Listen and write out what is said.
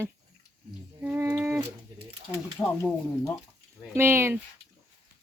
ตั้ง 12 โมงนี่เนาะ แม่น.